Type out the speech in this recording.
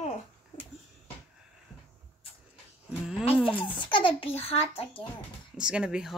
I think it's gonna be hot again. It's gonna be hot.